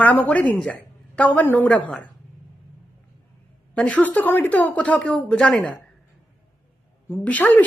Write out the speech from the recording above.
ভাঁড়ামো করে দিন যায়, তাও আবার নোংরা ভাঁড়। মানে সুস্থ কমেডি তো কোথাও কেউ জানে না। বিশাল।